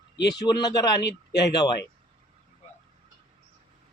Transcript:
यशवंतनगर आणि दहेगाव आहे.